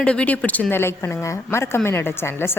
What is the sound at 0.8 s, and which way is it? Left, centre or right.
A woman's voice, left.